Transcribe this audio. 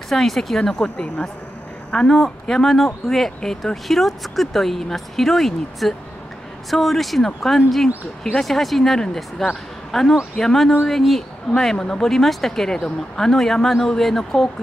くさん遺跡が残っています。あの山の上、広津区と言います。広いに津、ソウル市の光仁区東端になるんですが、あの山の上に前も登りましたけれども、あの山の上の航空